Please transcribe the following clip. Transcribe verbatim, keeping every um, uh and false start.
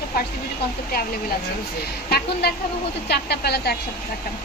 ফার্সি beauty কনসেপ্টে available আছে। এখন দেখাবো হচ্ছে চারটা প্যালেট একসাথে দেখাবো।